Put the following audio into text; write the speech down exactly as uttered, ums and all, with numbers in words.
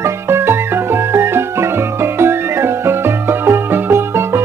(no speech)